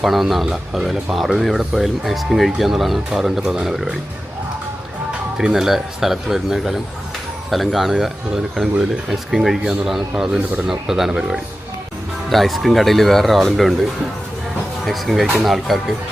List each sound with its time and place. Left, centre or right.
0.0 s speech: centre
5.4 s speech: centre
14.8 s speech: centre